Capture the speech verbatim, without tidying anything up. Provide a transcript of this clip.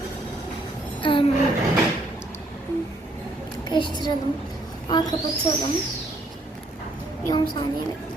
Um, karıştıralım. Aa, kapatalım. Bir on saniye.